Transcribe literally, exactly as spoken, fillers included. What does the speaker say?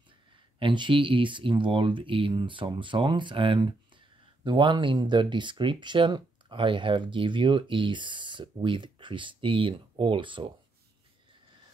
And she is involved in some songs, and the one in the description I have give you is with Christine also.